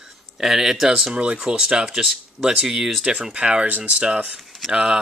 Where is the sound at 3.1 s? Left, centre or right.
Centre.